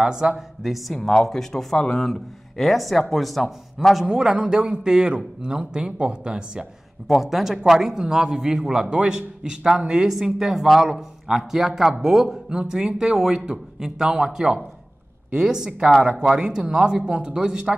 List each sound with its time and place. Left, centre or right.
0.0 s a man's voice: centre
0.9 s speech: centre
4.1 s a man's voice: centre
7.1 s a man's voice: centre
11.2 s a man's voice: centre